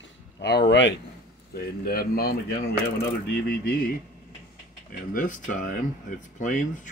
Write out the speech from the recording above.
All right, Aiden, Dad, and Mom again, and we have another DVD. And this time it's Planes,